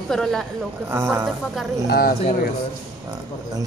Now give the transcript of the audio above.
Pero lo que fue fuerte fue acá arriba. Ah, acá arriba.